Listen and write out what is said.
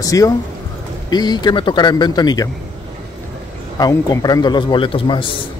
Vacío y que me tocará en ventanilla, aún comprando los boletos más